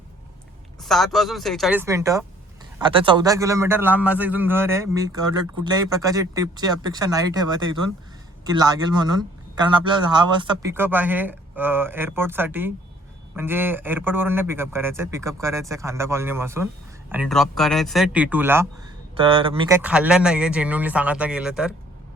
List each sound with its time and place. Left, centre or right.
0.8 s a man's voice: centre